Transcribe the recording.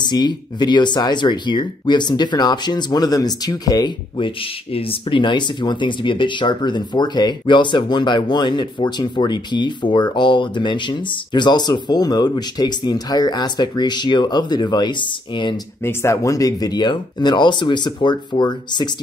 See video size right here. We have some different options. One of them is 2K, which is pretty nice if you want things to be a bit sharper than 4K. We also have 1:1 at 1440p for all dimensions. There's also full mode, which takes the entire aspect ratio of the device and makes that one big video. And then also we have support for 60